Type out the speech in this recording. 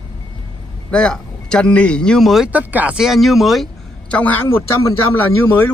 Đây ạ, trần nỉ như mới, tất cả xe như mới. Trong hãng 100% là như mới luôn.